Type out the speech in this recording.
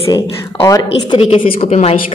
से और इस तरीके से इसको पैमाइश।